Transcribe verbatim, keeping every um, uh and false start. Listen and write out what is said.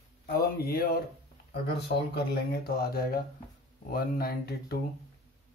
अब हम ये और अगर सॉल्व कर लेंगे तो आ जाएगा one ninety two.